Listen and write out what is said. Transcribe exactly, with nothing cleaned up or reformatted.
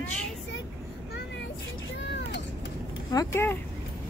I said, Mama, I said go. Okay.